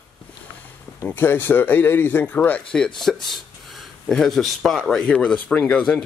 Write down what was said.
Okay, so 880 is incorrect. See, it sits, it has a spot right here where the spring goes into.